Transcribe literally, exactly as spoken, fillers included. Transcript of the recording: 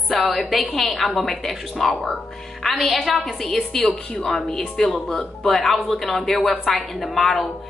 So if they can't, I'm gonna make the extra small work. I mean, as y'all can see, it's still cute on me. It's still a look, but I was looking on their website and the model